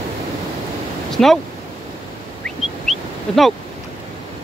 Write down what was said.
Snow. Snow.